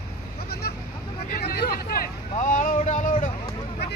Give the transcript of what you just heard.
ആളോട്.